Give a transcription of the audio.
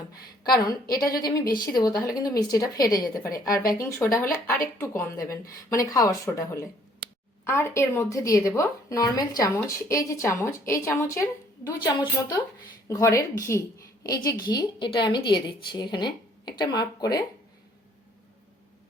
কারণ এটা যদি আমি বেশি দেবো তাহলে কিন্তু মিষ্টিটা ফেটে যেতে পারে। আর বেকিং সোডা হলে আর একটু কম দেবেন, মানে খাওয়ার সোডা হলে। আর এর মধ্যে দিয়ে দেব নর্মাল চামচ, এই যে চামচ, এই চামচের 2 চামচ মতো ঘরের ঘি। এই যে ঘি, এটা আমি দিয়ে দিচ্ছি এখানে একটা মাপ করে।